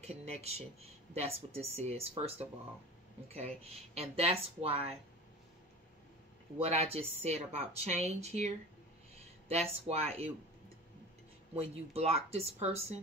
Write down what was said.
Connection. That's what this is, first of all. Okay. And that's why what I just said about change here, that's why when you block this person,